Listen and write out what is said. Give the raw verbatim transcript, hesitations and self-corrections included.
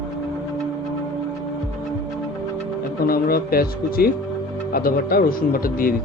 এখন আমরা পেঁয়াজ কুচি, আদা বাটা, রসুন বাটা দিয়ে দিচ্ছি।